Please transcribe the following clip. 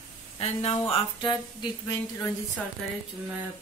And now after treatment Ranjit সরকারের।